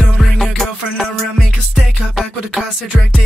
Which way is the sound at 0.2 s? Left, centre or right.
Centre.